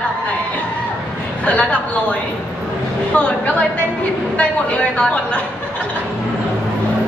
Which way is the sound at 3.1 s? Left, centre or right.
Left.